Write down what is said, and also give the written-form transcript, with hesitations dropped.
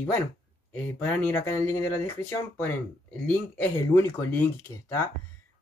Y bueno, podrán ir acá en el link de la descripción, ponen el link, es el único link que está.